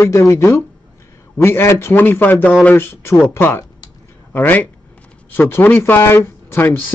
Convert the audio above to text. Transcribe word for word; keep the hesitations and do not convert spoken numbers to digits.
That we do, we add twenty-five dollars to a pot. All right? So twenty-five times